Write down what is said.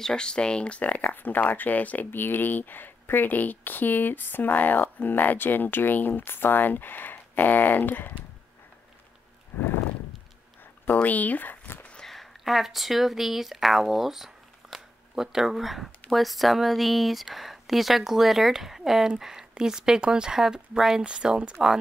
These are sayings that I got from Dollar Tree. They say beauty, pretty, cute, smile, imagine, dream, fun, and believe. I have two of these owls with some of these. These are glittered, and these big ones have rhinestones on.